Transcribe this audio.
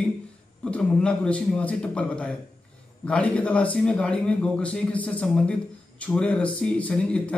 पुत्र मुन्ना कुरैशी निवासी टप्पल बताया। गाड़ी की तलाशी में गाड़ी में गौकशी से संबंधित छुरे, रस्सी, सरिंज इत्यादि।